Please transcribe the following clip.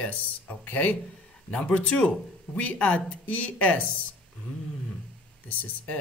S. Okay. Number two, we add ES. This is